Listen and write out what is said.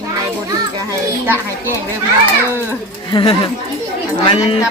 ໃດບໍ່ດີກໍໃຫ້ຈະໃຫ້แจ้งเด้อพี่น้องเด้อ มัน